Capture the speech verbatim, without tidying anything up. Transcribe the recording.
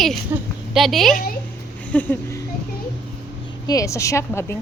Daddy? Yeah, it's a shark, Babing.